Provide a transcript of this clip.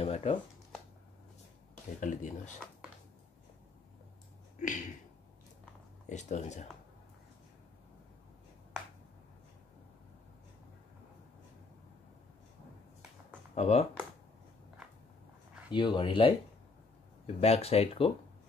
यहाँबाट निकालिदिनुहोस्। यस्तो हुन्छ। अब यो घडीलाई यो ब्याक साइडको।